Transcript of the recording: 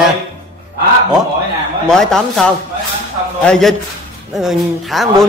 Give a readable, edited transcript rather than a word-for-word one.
Ủa? Mới tắm xong. Ê Vinh, thả con.